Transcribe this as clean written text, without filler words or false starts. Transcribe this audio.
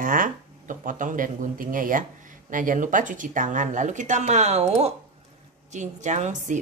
Untuk potong dan guntingnya ya. Nah, jangan lupa cuci tangan. Lalu kita mau cincang si